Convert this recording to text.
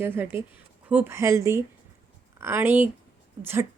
खूप हेल्दी आणि.